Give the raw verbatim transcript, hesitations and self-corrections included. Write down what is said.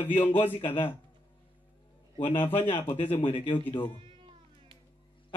Viongozi kadhaa wanafanya apoteze mwelekeo kidogo.